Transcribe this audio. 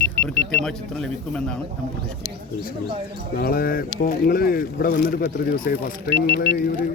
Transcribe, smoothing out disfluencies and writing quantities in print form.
ഒരു കൃത്യമായ ചിത്രം ലഭിക്കുമെന്നാണ് നമ്മൾ പ്രതീക്ഷിക്കുന്നത്. നാളെ ഇപ്പോൾ നിങ്ങൾ ഇവിടെ വന്നിട്ട് ഇപ്പോൾ എത്ര ദിവസമായി? ഫസ്റ്റ് ടൈം നിങ്ങൾ ഈ ഒരു